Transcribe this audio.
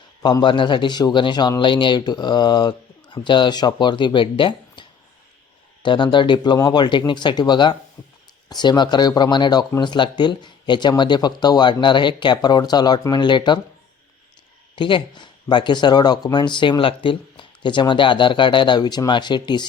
Form भरण्यासाठी Shivganesh online या YouTube आमच्या शॉपवरती भेट द्या. त्यानंतर डिप्लोमा पॉलिटेक्निकसाठी बघा, सेम 11वीप्रमाणे डॉक्युमेंट्स लागतील. याच्यामध्ये फक्त वाढणार आहे कॅपराऊंडचा अलॉटमेंट लेटर, ठीक आहे. बाकी सर्व डॉक्युमेंट्स सेम लागतील. त्याच्यामध्ये आधार कार्ड आहे, 10वीची मार्कशीट, TC.